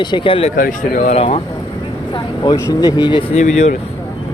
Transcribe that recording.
Şekerle karıştırıyorlar ama. O işin de hilesini biliyoruz.